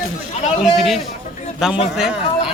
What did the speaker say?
29 দাম বলছে।